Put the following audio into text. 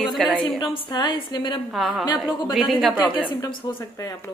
मेरा सिम्टम्स था इसलिए मेरा, मैं आप लोगों को बता देती हूँ क्या क्या सिम्टम्स हो सकता है आप लोगों।